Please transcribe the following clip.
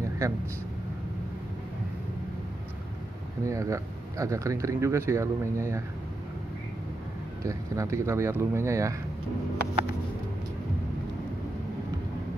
Hands. Ini agak kering-kering juga sih ya lumenya ya. Oke, nanti kita lihat lumenya ya.